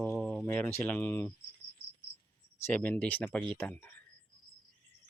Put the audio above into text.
Meron silang 7 days na pagitan.